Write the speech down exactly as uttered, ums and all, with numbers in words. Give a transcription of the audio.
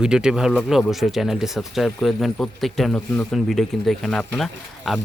ভিডিওটি ভালো লাগলে অবশ্যই চ্যানেলটি সাবস্ক্রাইব করে দেবেন। প্রত্যেকটা নতুন নতুন ভিডিও কিন্তু এখানে আপনারা।